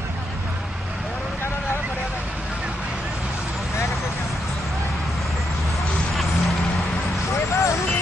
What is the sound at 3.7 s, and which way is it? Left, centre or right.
Vehicle, left.